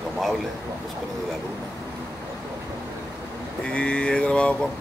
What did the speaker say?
Indomable, Los Penes de la Luna. Y he grabado con